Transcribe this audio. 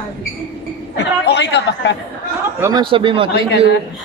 Okay ka ba? Romer, sabi mo, thank you.